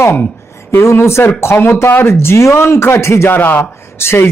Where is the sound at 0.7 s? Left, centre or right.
Left.